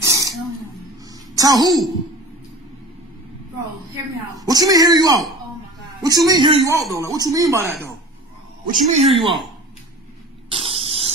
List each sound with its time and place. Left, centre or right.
0.0 s a sound: centre
1.7 s speech: centre
4.4 s speech: centre
7.6 s speech: centre
8.6 s speech: right
10.5 s spray: centre